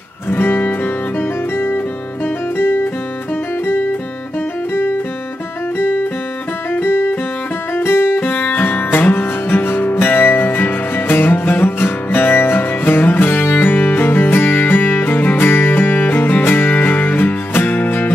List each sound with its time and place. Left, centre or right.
0.3 s music: left
2.5 s music: left
5.8 s music: left